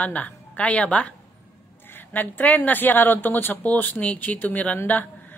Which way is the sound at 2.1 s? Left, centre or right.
Left.